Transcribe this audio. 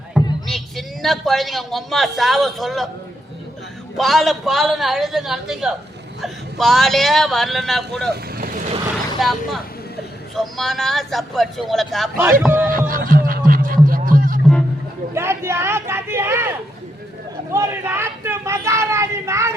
நீ சின்ன குழந்தைங்க, உங்க அம்மா சாவ சொல்ல பாலு பாலுன்னு அழுது நடந்தீங்க. பாலே வரலன்னா கூட இந்த அம்மா சும்மானா சப்படிச்சு உங்களை காப்பாத்து. கேட்டியா கதையா? ஒரு நாட்டு மகாராணி நான்.